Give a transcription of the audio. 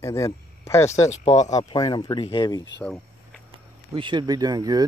And then past that spot, I plant them pretty heavy, so we should be doing good.